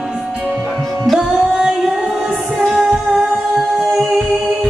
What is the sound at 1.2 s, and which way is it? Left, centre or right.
Singing, centre.